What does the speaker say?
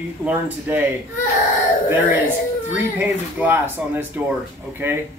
Learned today, there is 3 panes of glass on this door, okay?